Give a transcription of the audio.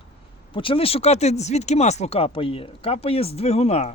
Почали шукати, звідки масло капає. Капає з двигуна.